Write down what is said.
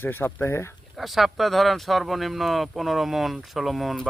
সপ্তাহে? এটা সপ্তাহে ধরেন সর্বনিম্ন 15 মণ, 16 মণ।